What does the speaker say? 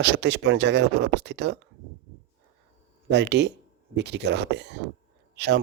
23 point জায়গার উপর অবস্থিত। বাড়িটি বিক্রি করা হবে।